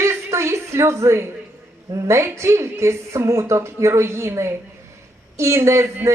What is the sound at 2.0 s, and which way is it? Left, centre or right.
A woman's voice, right.